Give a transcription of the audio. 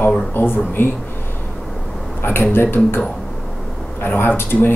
Power over me. I can let them go. I don't have to do anything.